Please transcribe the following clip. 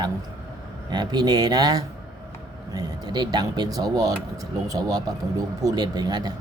ง นะพี่เนนะ จะได้ดังเป็นสวลงสวปะผมดูพูดเล่นไปงั้นนะ